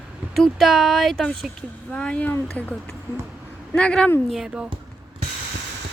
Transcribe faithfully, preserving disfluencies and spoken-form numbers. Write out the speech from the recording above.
Tutaj, tam się kiwają, tego tu. Nagram niebo.